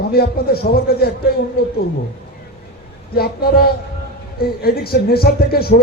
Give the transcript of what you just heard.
আমি আপনাদের সবার কাছে একটাই অনুরোধ করব যে আপনারা এই এডিকশন, নেশা থেকে সরে।